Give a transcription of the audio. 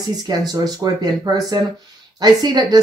Pisces, Cancer, Scorpion person. I see that the